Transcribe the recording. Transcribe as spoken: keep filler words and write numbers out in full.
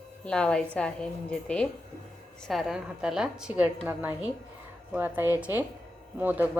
लावायचं आहे, म्हणजे ते सारण हाताला चिकटणार नाही. व आता याचे मोदक.